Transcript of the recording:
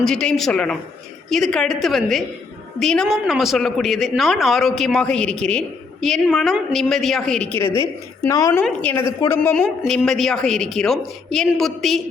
5 time சொல்லணும். இதுக்கு அடுத்து தினமும் நம்ம சொல்லக்கூடியது, நான் ஆரோக்கியமாக இருக்கிறேன், என் மனம் நிம்மதியாக இருக்கிறது, நானும் எனது குடும்பமும் நிம்மதியாக இருக்கிறோம், என் புத்தி.